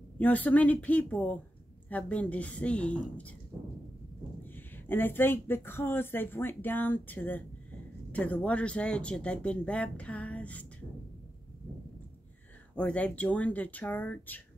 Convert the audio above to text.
You know, so many people have been deceived. And they think because they've went down to the water's edge and they've been baptized, or they've joined the church.